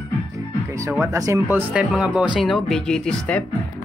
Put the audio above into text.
Okay, so what a simple step mga bossing, no? BJT step.